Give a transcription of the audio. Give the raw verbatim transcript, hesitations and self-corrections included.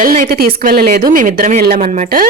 అయితే తీసుకువెళ్ళలేదు, మేమిద్దరమే వెళ్ళామన్నమాట.